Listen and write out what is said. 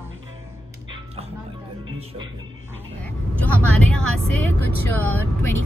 जो हमारे यहाँ से कुछ 20।